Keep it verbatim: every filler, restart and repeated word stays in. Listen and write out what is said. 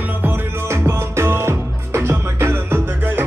La party los espanta. Muchas me quieren desde que yo.